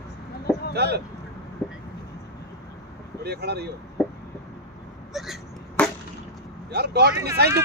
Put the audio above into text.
चल बढ़िया खड़ा रहियो यार, डॉट नहीं साहिल।